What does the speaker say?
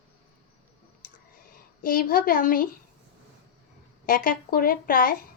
এইভাবে আমি এক এক করে প্রায়